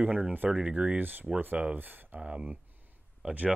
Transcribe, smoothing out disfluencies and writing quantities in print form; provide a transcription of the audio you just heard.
230 degrees worth of adjustment.